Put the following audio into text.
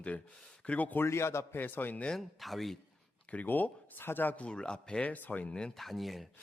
그리고 골리앗 앞에 서 있는 다윗, 그리고 사자굴 앞에 서 있는 다니엘.